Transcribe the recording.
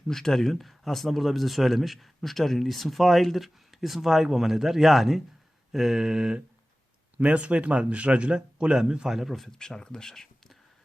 Müşteriyün. Aslında burada bize söylemiş. Müşteriyün isim faildir. İsim fail gibi amel eder. Yani mevsufa itimat etmiş racüle, gulamün faile raf etmiş arkadaşlar.